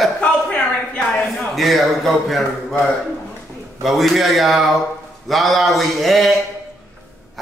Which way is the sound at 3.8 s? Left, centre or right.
Centre.